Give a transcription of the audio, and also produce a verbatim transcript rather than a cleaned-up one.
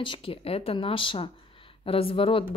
Это наша разворот.